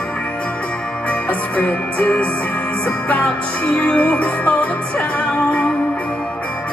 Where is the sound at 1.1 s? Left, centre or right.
Left.